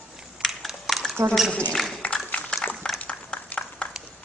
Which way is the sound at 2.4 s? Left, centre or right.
Left.